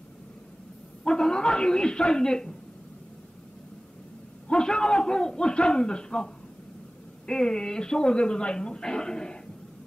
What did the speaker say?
また71歳で長谷川とおっしゃるんですか。ええ、そうでございます。